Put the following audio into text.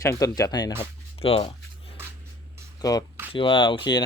ช่างต้นจัดให้นะครับ ก็ถือว่าโอเคนะ